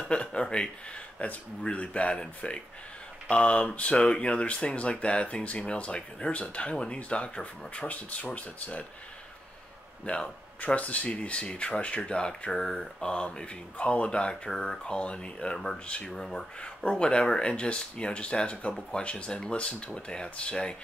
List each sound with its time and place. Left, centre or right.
0.1 s speech: left
10.0 s speech: left; by 16.4 s centre
16.5 s speech: left